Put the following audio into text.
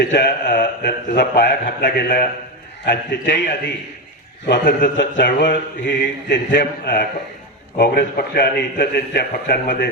त्याचा पाया घातला गेला आणि त्याच्याही आधी स्वातंत्र्य चळवळ ही त्यांच्या काँग्रेस पक्ष आणि इतर त्यांच्या पक्षांमध्ये.